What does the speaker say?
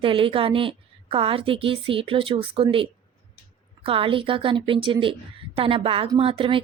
తెలియగానే కార్ దిగి సీట్లో చూసుకుంది. ఖాళీగా కనిపించింది. తన బ్యాగ్ మాత్రమే.